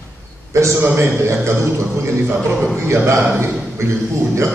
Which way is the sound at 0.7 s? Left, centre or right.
Right.